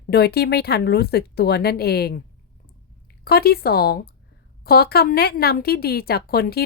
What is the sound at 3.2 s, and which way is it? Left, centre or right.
Speech, left.